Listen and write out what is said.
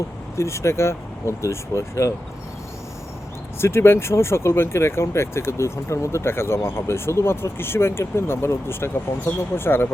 30 টাকা 29 পয়সা। City bank সহ সকল ব্যাংকের অ্যাকাউন্টে 1 থেকে 2 ঘন্টার মধ্যে টাকা জমা হবে। শুধুমাত্র কৃষি ব্যাংকের পিন নাম্বার 29 টাকা 55 পয়সা, আরএফ।